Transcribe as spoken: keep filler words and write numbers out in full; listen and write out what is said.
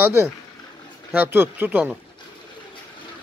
Hadi. Hə, tut, tut onu.